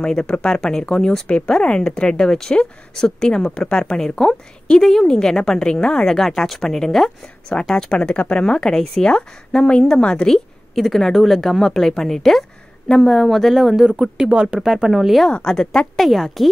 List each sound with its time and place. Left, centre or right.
0.0 s a woman's voice: centre
3.9 s a woman's voice: centre
7.9 s speech: left
10.2 s a woman's voice: centre
14.0 s speech: centre
14.3 s speech: right
14.6 s speech: centre
15.2 s a woman's voice: centre
16.0 s speech: centre